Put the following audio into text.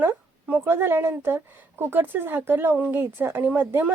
मोकळं झाल्यानंतर कुकरचं झाकण लावून घ्यायचं आणि मध्यम.